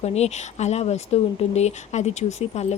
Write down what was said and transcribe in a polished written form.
అలా వస్తూ ఉంటుంది. అది చూసి పల్లవి.